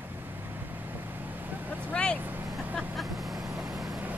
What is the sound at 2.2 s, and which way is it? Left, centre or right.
Vehicle, right.